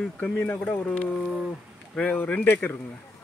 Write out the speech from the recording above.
கம்மின்னா கூட ஒரு 2 ஏக்கர் இருக்குங்க.